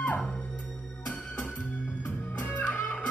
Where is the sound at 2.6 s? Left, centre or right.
Left.